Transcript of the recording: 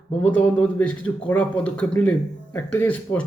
মমতা বন্দ্যোপাধ্যায় বেশ কিছু কড়া পদক্ষেপ নিলে একটা জিনিস স্পষ্ট।